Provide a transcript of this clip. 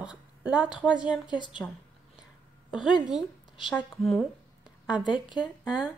La troisième question. Relie chaque mot avec un.